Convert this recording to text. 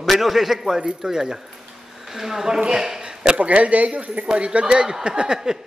Menos ese cuadrito de allá. ¿Por qué? Es porque es el de ellos, ese cuadrito es de ellos.